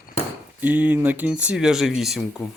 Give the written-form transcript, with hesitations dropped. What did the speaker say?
І на кінці в'яже вісімку.